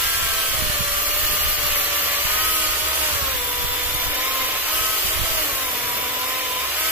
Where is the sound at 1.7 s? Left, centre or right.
Centre.